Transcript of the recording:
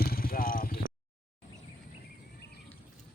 Grabe.